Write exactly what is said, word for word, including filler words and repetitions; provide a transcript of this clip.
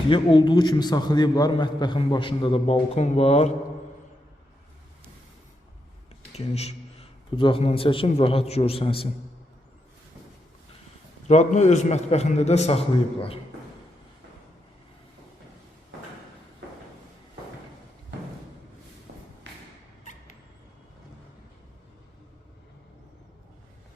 Deyə olduğu kimi saxlayıblar. Mətbəxin başında da balkon var. Geniş bucaqla çəkim, rahat görsənsin. Radno öz mətbəxində də saxlayıblar.